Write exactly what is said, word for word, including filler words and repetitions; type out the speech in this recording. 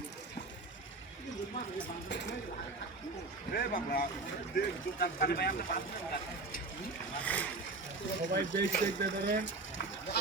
সবাই বেশ দেখবে ধরেন।